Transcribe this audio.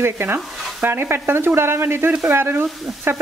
വെക്കണം. വേണമെങ്കിൽ പെട്ടെന്ന് ചൂടാറാൻ വേണ്ടിയിട്ട് വേറൊരു സെപ്പറേറ്റ്.